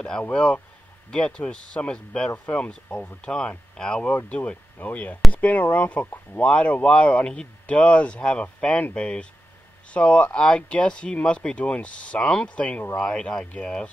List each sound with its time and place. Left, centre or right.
0.3 s speech: centre
2.3 s speech: left
4.3 s speech: left